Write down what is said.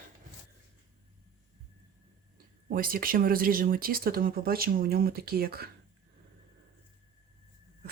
Ось, якщо ми розріжемо тісто, то ми побачимо у ньому такі як